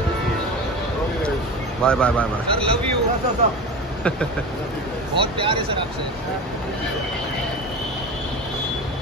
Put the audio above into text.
Bye bye bye bye. Sir love you, बहुत प्यार है सर आपसे।